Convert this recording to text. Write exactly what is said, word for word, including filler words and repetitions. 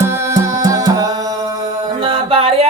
నా భార్య.